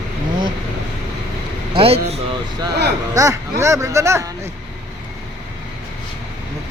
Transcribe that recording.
Ay. Sabaw, sabaw. Na, na, brother na. Ay.